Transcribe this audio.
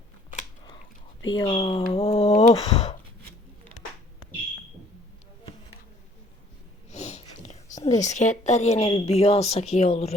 Abi ya of. Aslında iskeletler yerine bir büyü alsak iyi olur.